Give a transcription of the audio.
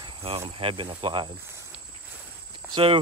have been applied. So